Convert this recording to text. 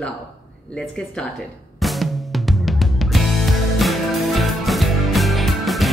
Let's get started.